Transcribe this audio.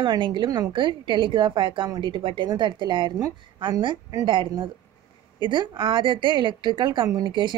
വേണമെങ്കിലും നമുക്ക് ടെലിഗ്രാഫ് അയക്കാൻ വേണ്ടിയിട്ട് പറ്റുന്ന തരത്തിലായിരുന്നു അന്ന് ഉണ്ടായിരുന്നത്. ഇത് ആദ്യത്തെ ഇലക്ട്രിക്കൽ കമ്മ്യൂണിക്കേഷൻ.